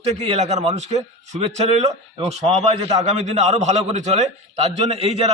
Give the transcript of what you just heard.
প্রত্যেকই এলাকার মানুষকে শুভেচ্ছা রইল এবং সমবায় যাতে আগামী দিনে আরও ভালো করে চলে তার জন্য এই যারা।